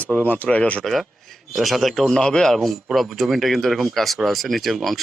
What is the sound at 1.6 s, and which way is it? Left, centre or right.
Speech, centre.